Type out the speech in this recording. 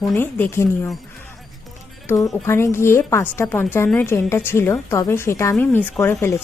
ফোনে দেখে নিও। তো ওখানে গিয়ে 5টা 55 ট্রেনটা ছিল, তবে সেটা আমি মিস করে ফেলেছি।